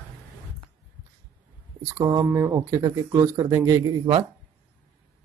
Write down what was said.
इसको हम ओके करके क्लोज कर देंगे एक बार।